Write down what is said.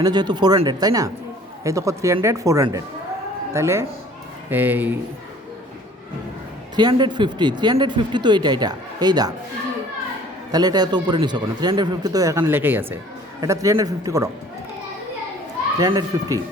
এখানে যেহেতু 400, তাই না? এই দেখো 300, 400, তাহলে এই 350, 350 তো এইটা এই দাগ, তাহলে এটা এত উপরে নিচে কেন? 350 তো এখানে লেখাই আছে, এটা 350 করো, 350।